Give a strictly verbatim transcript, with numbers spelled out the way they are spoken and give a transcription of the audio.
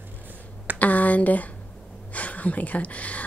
And oh my god.